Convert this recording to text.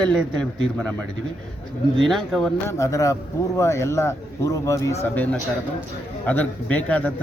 ಅಂತೇಳಿ ತೀರ್ಮಾನ ಮಾಡಿದ್ದೀವಿ. ದಿನಾಂಕವನ್ನು ಅದರ ಪೂರ್ವ ಎಲ್ಲ ಪೂರ್ವಭಾವಿ ಸಭೆಯನ್ನು ಕರೆದು ಅದಕ್ಕೆ ಬೇಕಾದಂಥ.